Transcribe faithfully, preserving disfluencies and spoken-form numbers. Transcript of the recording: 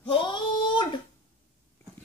Hold!